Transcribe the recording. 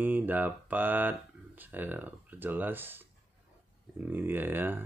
Dapat saya perjelas, ini dia ya.